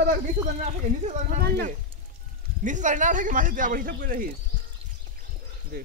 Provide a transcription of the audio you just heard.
নিচে জানি না থাকে, নিচে জানি না থাকে, নিচে জানি না থাকে, মাঝে দিয়ে আবার হিসাব করে রাখিস।